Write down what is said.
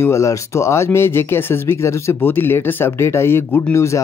New alerts. तो आज मैं JKSSB की तरफ से बहुत ही लेटेस्ट अपडेट आई है, गुड न्यूज़ है।